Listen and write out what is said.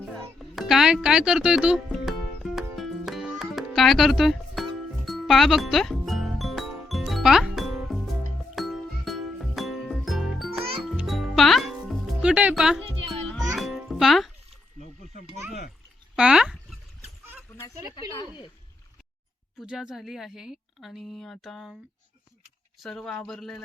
काय काय करतोय तू? काय करतोय? पा बघतोय? पा पा कुठे आहे? पा पा पा. पूजा झाली आहे आणि आता सर्व आवरलेलं.